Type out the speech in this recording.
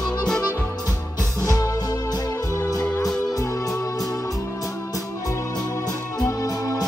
(no speech)